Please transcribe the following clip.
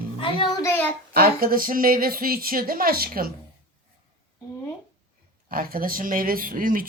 Anne o da yattı. Arkadaşın meyve suyu içiyor değil mi aşkım? Hı? Arkadaşın meyve suyu mu?